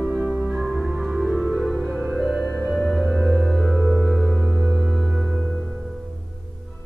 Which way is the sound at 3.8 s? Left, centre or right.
Right.